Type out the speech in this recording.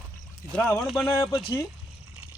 દ્રાવણ બનાવ્યા પછી.